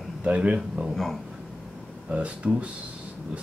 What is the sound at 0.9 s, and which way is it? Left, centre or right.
Speech, centre.